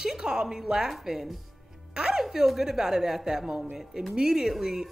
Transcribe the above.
She called me laughing. I didn't feel good about it at that moment. Immediately,